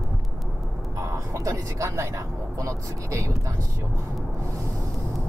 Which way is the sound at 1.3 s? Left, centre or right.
Right.